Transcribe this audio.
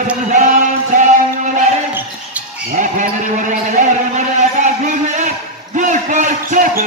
Wala rin. Nakuha ni Moriaga. Moriaga, good layup. Good for 2.